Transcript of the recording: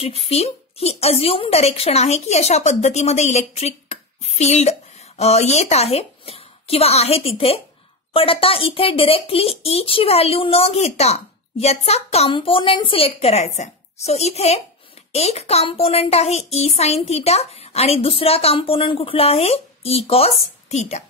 Field ही assume direction आहे की अशा पद्धतीमध्ये इलेक्ट्रिक फील्ड येत आहे किंवा आहे तिथे. पण आता इथे डिरेक्टली ई ची व्हॅल्यू न घेता याचा कॉम्पोनंट सिलेक्ट करायचा आहे. सो इथे एक कॉम्पोनंट आहे E sine theta आणि दुसरा कॉम्पोनंट कुठला आहे? E cos theta.